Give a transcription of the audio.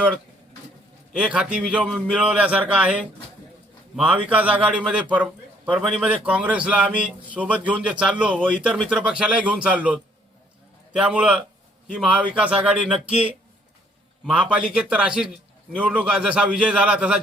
एक हाती विजय मिळवल्यासारखा आहे. महाविकास आघाडीमध्ये परभणीमध्ये काँग्रेसला आम्ही सोबत घेऊन जे चाललो व इतर मित्रपक्षालाही घेऊन चाललो, त्यामुळं ही महाविकास आघाडी नक्की महापालिकेत तर अशीच निवडणूक जसा विजय झाला तसा.